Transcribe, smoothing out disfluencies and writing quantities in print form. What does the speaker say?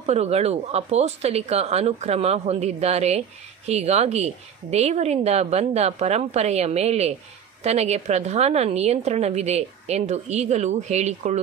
ಪೋಪರುಗಳು ಅಪೋಸ್ತಲಿಕ ಅನುಕ್ರಮ ಹೊಂದಿದ್ದಾರೆ. ಹೀಗಾಗಿ ದೇವರಿಂದ ಬಂದ ಪರಂಪರೆಯ ಮೇಲೆ ತನಗೆ ಪ್ರಧಾನ ನಿಯಂತ್ರಣವಿದೆ ಎಂದು ಈಗಲೂ ಹೇಳಿಕೊಳ್ಳುತ್ತಾರೆ.